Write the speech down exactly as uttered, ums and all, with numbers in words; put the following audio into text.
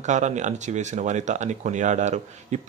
అహంకారాన్ని అణిచివేసిన వనిత అని కొనియాడారు.